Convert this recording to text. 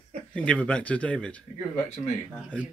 You can give it back to David. You give it back to me.